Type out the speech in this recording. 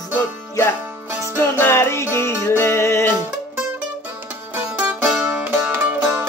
Φωτιά στον αργιλέ.